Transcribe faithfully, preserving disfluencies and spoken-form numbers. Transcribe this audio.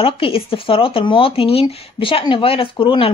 تلقي استفسارات المواطنين بشأن فيروس كورونا.